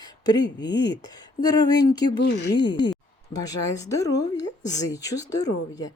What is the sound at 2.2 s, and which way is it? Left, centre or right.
Speech, left.